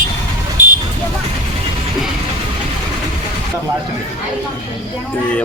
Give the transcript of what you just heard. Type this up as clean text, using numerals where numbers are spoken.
ఇది.